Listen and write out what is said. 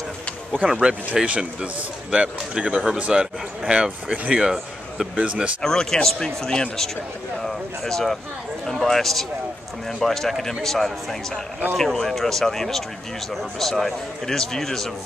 What kind of reputation does that particular herbicide have in the business? I really can't speak for the industry. As a unbiased, from the unbiased academic side of things, I can't really address how the industry views the herbicide. It is viewed as a